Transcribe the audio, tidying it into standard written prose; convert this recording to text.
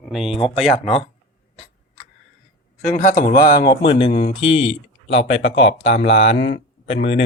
ในงบประหยัดเนาะ ซึ่งถ้าสมมติว่างบ10,000ที่เราไปประกอบตามร้านเป็นมือหนึ่ง